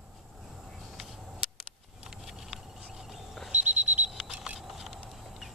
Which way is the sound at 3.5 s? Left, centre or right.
Right.